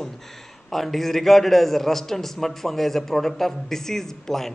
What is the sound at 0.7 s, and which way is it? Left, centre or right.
A man's voice, centre.